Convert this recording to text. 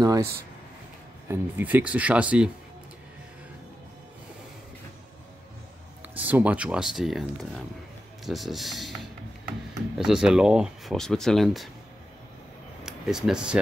Nice. And we fix the chassis. So much rusty, and this is a law for Switzerland. It's necessary.